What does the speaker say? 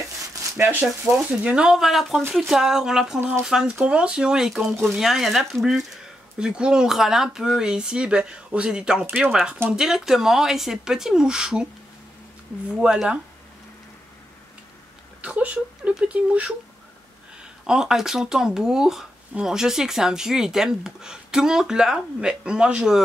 Mais à chaque fois on se dit non, on va la prendre plus tard, on la prendra en fin de convention, et quand on revient il n'y en a plus. Du coup on râle un peu, et ici ben, on s'est dit tant pis, on va la reprendre directement. Et c'est petit Mushu. Voilà. Trop chou le petit Mushu. Avec son tambour. Bon, je sais que c'est un vieux item, tout le monde l'a, mais moi je...